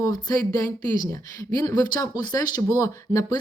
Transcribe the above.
В цей день тижня. Він вивчав усе, що було написано.